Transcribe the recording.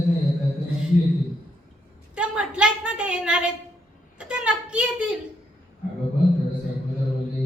नाही येत आहेत, ते नक्की येतील. ते म्हटलंयत ना ते येणार आहेत, तर ते नक्की येतील. अगं पण तेवढ्या सरपंच बोलले.